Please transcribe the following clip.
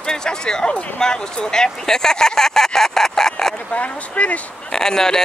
Spinach. I said, oh, I was so happy. I had to buy no spinach. I know that.